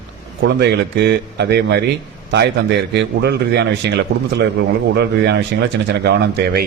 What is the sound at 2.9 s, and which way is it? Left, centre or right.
Speech, right.